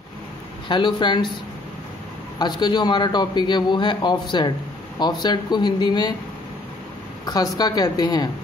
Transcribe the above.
Hello friends, आज का जो हमारा टॉपिक है वो है ऑफसेट। ऑफसेट को हिंदी में खसका कहते हैं।